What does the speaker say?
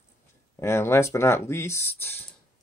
And last but not least,